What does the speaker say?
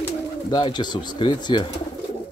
Dajcie subskrypcję.